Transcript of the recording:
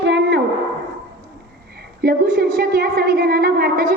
93. लघुशीर्षक या संविधानाला भारताचे.